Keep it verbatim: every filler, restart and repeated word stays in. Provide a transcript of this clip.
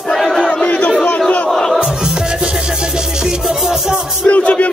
Partitura, milito fuoco. Nelle tue teste io mi fido poco. Brucio.